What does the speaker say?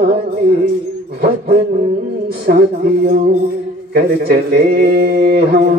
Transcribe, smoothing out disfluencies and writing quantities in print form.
वतन साथियों कर चले हम।